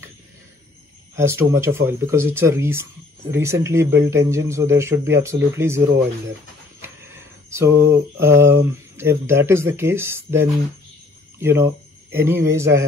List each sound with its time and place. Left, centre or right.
1.1 s speech: centre
7.4 s a sound: centre
7.7 s mantra: right
8.2 s speech: centre